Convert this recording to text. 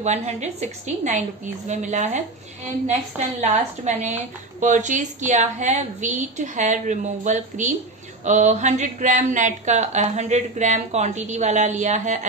169 rupees में मिला है। And next and last मैंने परचेज़ किया है wheat hair removal cream, 100 gram net का 100 ग्राम क्वांटिटी वाला लिया है।